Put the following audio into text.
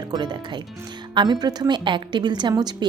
করে দেখাই। আমি প্রথমে 1 টেবিল চামচ।